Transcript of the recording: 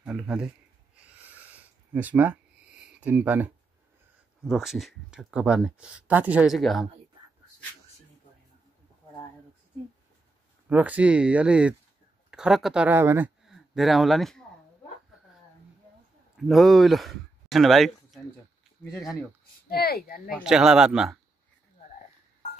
आलु खाँदै यसमा तिन पाने रक्सी ठ्याक्क पार्ने। तातिसकेको छ क्या? रक्सी अलि खरक्क तरायो भने धेरै आउला नि। ल ल भाइ, मिसेर खाने हो चेख्ला भातमा।